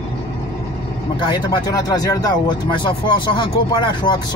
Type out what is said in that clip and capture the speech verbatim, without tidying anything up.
Uma carreta bateu na traseira da outra, mas só, foi, só arrancou o para-choque.